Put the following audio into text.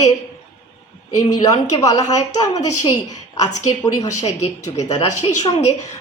এই মিলনকে বলা হয় একটা আমাদের সেই আজকের পরিভাষায় গেট টুগেদার। আর সেই সঙ্গে